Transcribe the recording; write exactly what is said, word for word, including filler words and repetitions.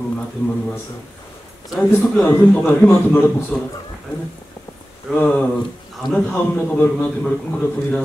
माध्यम बन्नुभएको छ। सायद त्यस्तो कुराहरू पनि तपाईँहरूकै माध्यमबाट पुग्छ होला, होइन? र हामीलाई थाहा हुन्न तपाईँहरूको माध्यमबाट कुन कुरा पुगिरहेको।